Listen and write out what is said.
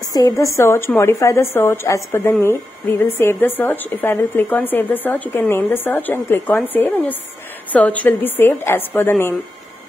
Save the search, modify the search as per the need. We will save the search. If I will click on save the search, you can name the search and click on save, and your search will be saved as per the name.